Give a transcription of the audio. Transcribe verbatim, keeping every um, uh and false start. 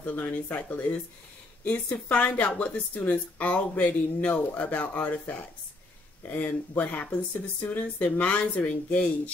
The learning cycle is, is to find out what the students already know about artifacts. And what happens to the students, their minds are engaged.